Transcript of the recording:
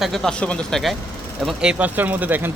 থাকবে 550 টাকায়। এবং এই পাঁচটার মধ্যে দেখেন।